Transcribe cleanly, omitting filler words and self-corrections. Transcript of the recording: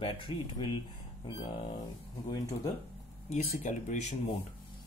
Battery, it will go into the ESC calibration mode.